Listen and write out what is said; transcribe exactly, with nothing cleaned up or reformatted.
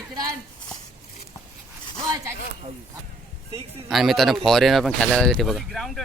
आणि मित्रांनो, फॉरेनर पण खेळायला आले ते बघा.